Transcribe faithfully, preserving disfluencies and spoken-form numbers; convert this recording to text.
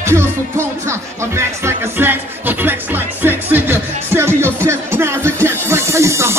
Kills for Ponta. I max like a sax, I flex like sex in your stereo set. Now's a catch like I used to.